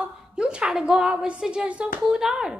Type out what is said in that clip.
You trying to go out with such a so cool daughter.